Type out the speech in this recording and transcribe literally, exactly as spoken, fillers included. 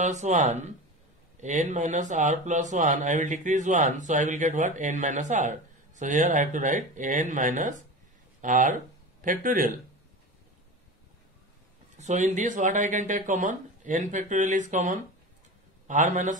Plus one, n minus r plus one, I will decrease one, so I will get what? N minus r. So here I have to write n minus r factorial. So in this what I can take common? N factorial is common, r minus